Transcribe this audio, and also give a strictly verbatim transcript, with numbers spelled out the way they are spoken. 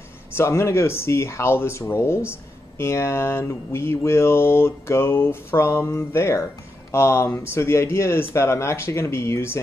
So I'm gonna go see how this rolls, and we will go from there. Um, so the idea is that I'm actually gonna be using